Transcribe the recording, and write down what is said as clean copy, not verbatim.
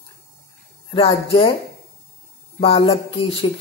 राज्य बालक की शिक्षा।